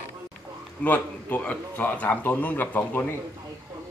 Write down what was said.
นวดตัวสามตัวนู้นกับสองตัวนี้